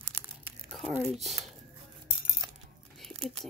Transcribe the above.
Cards. Okay, good thing.